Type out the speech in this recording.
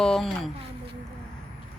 ง